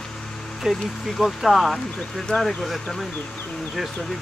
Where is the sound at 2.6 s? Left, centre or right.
Centre.